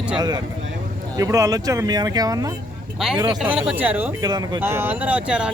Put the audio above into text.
అదే ఇప్పుడు వాళ్ళు వచ్చారు మీ వెనకేమన్నా? మా ఆయన ఇక్కడ దానికి వచ్చారు. ఇక్కడ దానికి వచ్చారు. అందరూ వచ్చారు.